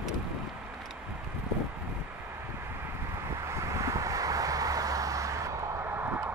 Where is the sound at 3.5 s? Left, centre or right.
Right.